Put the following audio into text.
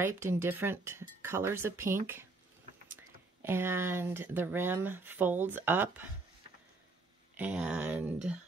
In different colors of pink, and the rim folds up and